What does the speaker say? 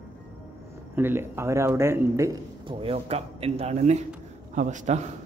കണ്ടില്ലേ, അവരവിടെ ഉണ്ട്. പോയോക്കാം എന്താണെന്ന് അവസ്ഥ.